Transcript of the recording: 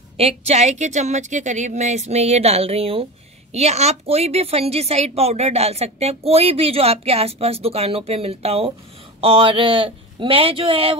एक चाय के चम्मच के करीब मैं इसमें ये डाल रही हूँ। ये आप कोई भी फंजीसाइड पाउडर डाल सकते हैं, कोई भी जो आपके आसपास दुकानों पे मिलता हो। और मैं जो है।